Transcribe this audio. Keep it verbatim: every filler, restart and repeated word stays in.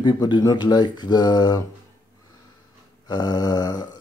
People did not like the uh,